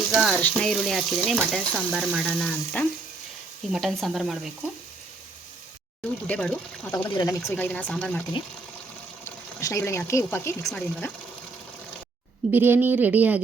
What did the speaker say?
ಈಗ ಅರಿಶಿನ ಈರುಳ್ಳಿ ಹಾಕಿದ್ದೀನಿ, ಮಟನ್ ಸಾಂಬಾರು ಮಾಡೋಣ ಅಂತ. ಈಗ ಮಟನ್ ಸಾಂಬಾರು ಮಾಡಬೇಕು. ಇದು ಗುಡ್ಡೆಬಾಡು ತೊಗೊಬಂದಿರಲ್ಲ ಮಿಕ್ಸು. ಈಗ ಇದನ್ನು ಸಾಂಬಾರು ಮಾಡ್ತೀನಿ. ಅರಿಶಿನ ಈರುಳ್ಳಿ ಹಾಕಿ, ಉಪ್ಪು ಹಾಕಿ ಮಿಕ್ಸ್ ಮಾಡಿದ್ದೀನಿ ಇವಾಗ. ಬಿರಿಯಾನಿ ರೆಡಿಯಾಗಿ.